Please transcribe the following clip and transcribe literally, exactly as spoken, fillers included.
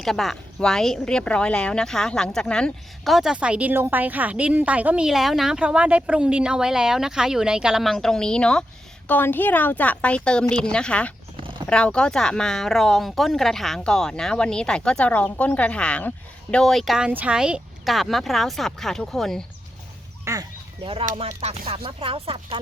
กระบะไว้เรียบร้อยแล้วนะคะ หลังจากนั้นก็จะใส่ดินลงไปค่ะ ดินไต่ก็มีแล้วนะ เพราะว่าได้ปรุงดินเอาไว้แล้วนะคะ อยู่ในกะละมังตรงนี้เนาะก่อนที่เราจะไปเติมดินนะคะ เราก็จะมารองก้นกระถางก่อนนะ วันนี้ไต่ก็จะรองก้นกระถาง โดยการใช้กาบมะพร้าวสับค่ะทุกคน อ่ะเดี๋ยวเรามาตักกาบมะพร้าวสับกัน